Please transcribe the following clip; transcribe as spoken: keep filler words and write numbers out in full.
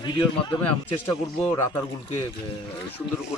ভিডিওর মাধ্যমে আমি চেষ্টা করব রাতারগুলকে সুন্দর করে।